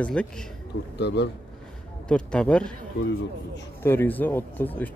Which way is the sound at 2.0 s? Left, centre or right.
Centre.